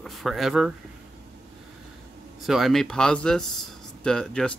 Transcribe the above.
forever. So I may pause this just